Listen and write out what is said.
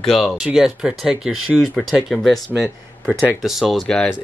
Go. You guys protect your shoes, protect your investment, protect the soles, guys.